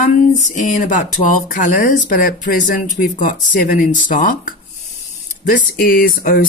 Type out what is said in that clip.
Comes in about 12 colors, but at present we've got 7 in stock. This is